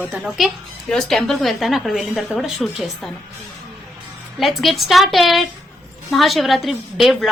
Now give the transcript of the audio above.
అవుతాను. ఓకే, ఈరోజు టెంపుల్కి వెళ్తాను. అక్కడ వెళ్ళిన తర్వాత కూడా షూట్ చేస్తాను. Let's get started. Mahashivratri day.